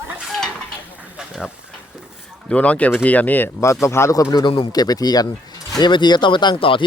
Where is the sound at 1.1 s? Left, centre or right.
Centre.